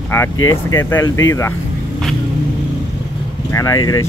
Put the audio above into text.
Aquí es que está el Dida. Vean la dirección.